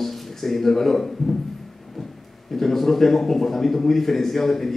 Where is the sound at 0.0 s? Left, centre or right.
Centre.